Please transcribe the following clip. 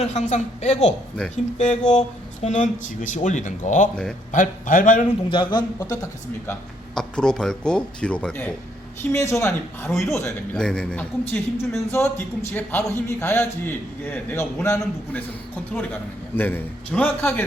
항상 빼고 네. 힘 빼고 손은 지그시 올리는 거. 네. 발 밟는 동작은 어떻다 했습니까? 앞으로 밟고 뒤로 밟고. 예. 힘의 전환이 바로 이루어져야 됩니다. 네네네. 앞꿈치에 힘 주면서 뒤꿈치에 바로 힘이 가야지 이게 내가 원하는 부분에서 컨트롤이 가능해요. 네네. 정확하게.